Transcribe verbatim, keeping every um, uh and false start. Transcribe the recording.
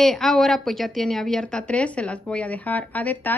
Eh, ahora pues ya tiene abierta tres, se las voy a dejar a detalle.